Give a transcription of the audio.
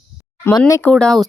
ಮೊನ್ನೆ ಕೂಡ.